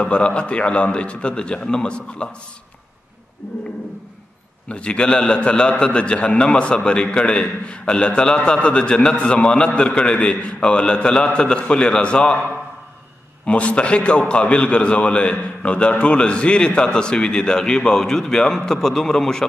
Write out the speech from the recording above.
براءت اعلان دی چې ته د جهنم څخه خلاص. نو چې کله الله تعالی ته د جهنم څخه بری کړي، الله تعالی تا ته د جنت ضمانت درکړی دی او الله تعالی ته د خپل رضا مستحق او قابل ګرځولی، نو دا ټوله زیری تا ته سوي دي، د هغې باوجود بیا هم ته په دومره مشقت.